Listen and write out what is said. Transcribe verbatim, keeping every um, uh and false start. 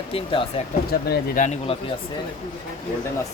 তিনটা আছে, একটা হচ্ছে আপনার এই যে রানী গোলাপি আছে, গোল্ডেন আছে।